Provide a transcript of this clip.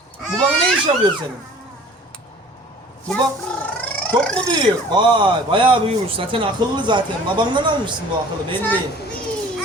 Baban ne iş yapıyor senin? Baban çok mu büyük? Vay, bayağı büyümüş. Zaten akıllı zaten. Babandan almışsın bu akıllı belli.